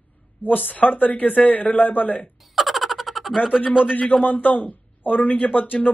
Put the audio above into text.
वो हर तरीके से रिलायबल है। मैं तो जी मोदी जी को मानता हूँ और उन्हीं के पद चिन्हों।